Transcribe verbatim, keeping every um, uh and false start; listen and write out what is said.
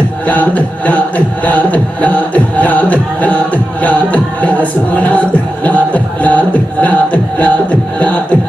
अल्लाह अल्लाह अल्लाह अल्लाह अल्लाह अल्लाह अल्लाह सोना अल्लाह अल्लाह अल्लाह अल्लाह।